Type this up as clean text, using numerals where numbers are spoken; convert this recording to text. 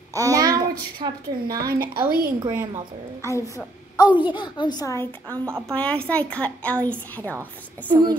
And now it's chapter 9, Ellie and Grandmother. Oh yeah, I'm sorry. By accident I cut Ellie's head off. So we